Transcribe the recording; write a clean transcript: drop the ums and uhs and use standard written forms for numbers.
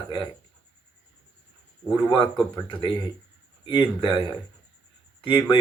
உருவாக்கப்பட்டதே இந்த தீமை.